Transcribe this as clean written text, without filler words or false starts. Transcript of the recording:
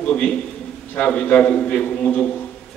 Bi caabi daal di ubbeeku, mu dugg.